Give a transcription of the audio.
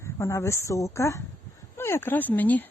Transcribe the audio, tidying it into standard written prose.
Вона висока. Ну, якраз мені.